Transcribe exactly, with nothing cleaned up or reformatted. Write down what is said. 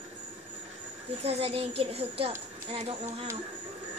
Because I didn't get it hooked up, and I don't know how.